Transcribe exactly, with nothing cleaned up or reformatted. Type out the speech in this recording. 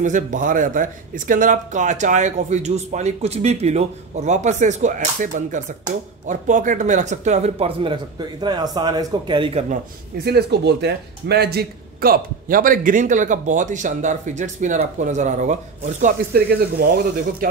में से बाहर आ जाता है। इसके अंदर आप चाय, कॉफी, जूस, पानी कुछ भी पी लो और वापस से इसको ऐसे बंद कर सकते हो और पॉकेट में रख सकते हो या फिर पर्स में रख सकते हो। इतना आसान है इसको कैरी करना, इसीलिए इसको बोलते हैं मैजिक कप। यहाँ पर एक ग्रीन कलर का बहुत ही शानदार फिजेट स्पिनर आपको नजर आ रहा होगा और इसको आप इस तरीके से घुमाओगे तो देखो क्या।